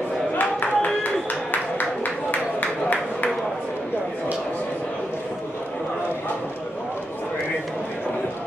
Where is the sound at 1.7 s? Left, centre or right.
Left.